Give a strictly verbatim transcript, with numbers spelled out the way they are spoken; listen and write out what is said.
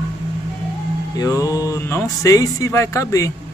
Eu não sei se vai caber.